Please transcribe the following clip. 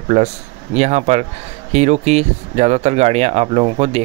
Plus. यहाँ पर hero की ज़्यादातर गाड़ियाँ आप लोगों को।